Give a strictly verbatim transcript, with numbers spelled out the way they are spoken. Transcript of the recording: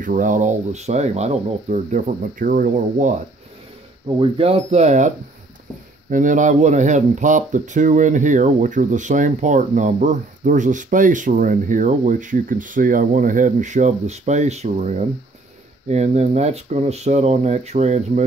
Are out all the same. I don't know if they're different material or what. But we've got that. And then I went ahead and popped the two in here, which are the same part number. There's a spacer in here, which you can see I went ahead and shoved the spacer in. And then that's gonna set on that transmission.